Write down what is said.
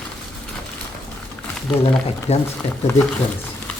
এটা যেন কাটতে আনছি, একটা দেখে আনছি।